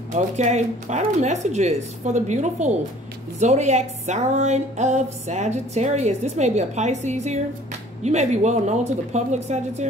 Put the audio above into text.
Okay, final messages for the beautiful zodiac sign of Sagittarius. This may be a Pisces here. You may be well known to the public, Sagittarius.